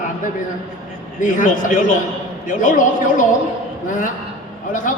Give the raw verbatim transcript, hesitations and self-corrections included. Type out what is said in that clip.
ได้ไหมฮะนี่ฮะ เดี๋ยวหลงเดี๋ยวหลง เดี๋ยวหลงเดี๋ยวหลงนะฮะเอาละครับ